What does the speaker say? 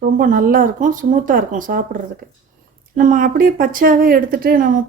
ரொம்ப நல்லாயிருக்கும், ஸ்மூத்தாக இருக்கும் சாப்பிட்றதுக்கு. நம்ம அப்படியே பச்சையாகவே எடுத்துகிட்டு நம்ம